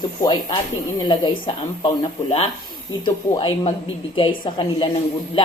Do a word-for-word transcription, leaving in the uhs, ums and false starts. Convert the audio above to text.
Ito po ay ating inilagay sa ampaw na pula. Ito po ay magbibigay sa kanila ng good luck.